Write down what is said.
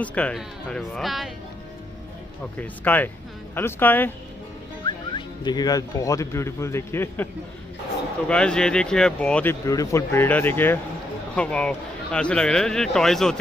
Sky, अरे वाह, okay sky, hello sky. देखिए गाइस बहुत ही ब्यूटीफुल देखिए। तो गाइस ये देखिए बहुत ही ब्यूटीफुल ब्रीड है देखिए। वाह, ऐसे लग रहा है जैसे टॉयज होते।